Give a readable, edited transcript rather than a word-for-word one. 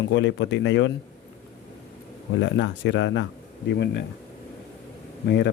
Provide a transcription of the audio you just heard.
Kulay puti na yon, wala na, sira na. Di mo na mahirap.